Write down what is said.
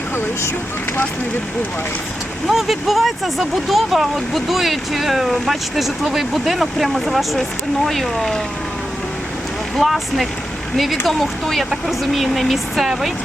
Що тут власне відбувається? Ну, відбувається забудова, от будують, бачите, житловий будинок прямо за вашою спиною. Власник, невідомо хто, я так розумію, не місцевий.